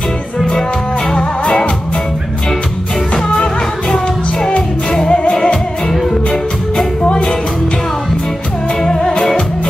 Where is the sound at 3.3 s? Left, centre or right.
Left; by 7.1 s centre.